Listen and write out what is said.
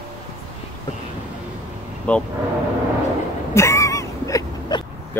Well.